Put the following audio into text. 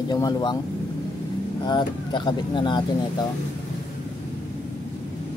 Medyo maluwang. At kakabit na natin ito.